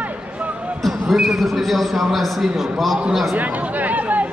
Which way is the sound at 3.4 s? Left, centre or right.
Right.